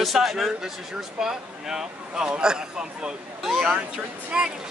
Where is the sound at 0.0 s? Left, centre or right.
Centre.